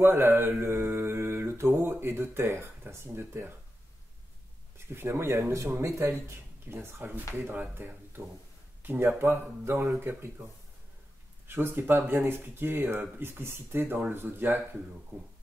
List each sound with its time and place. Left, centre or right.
0.0 s mantra: right
4.7 s mantra: right
8.8 s mantra: right
11.4 s mantra: right